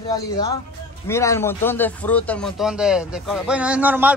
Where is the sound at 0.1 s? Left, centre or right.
Centre.